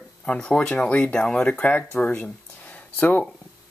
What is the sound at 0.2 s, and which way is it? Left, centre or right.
Speech, centre.